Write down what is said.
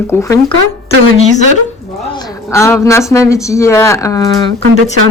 Кухонька, телевізор. А в нас навіть є кондиціонер.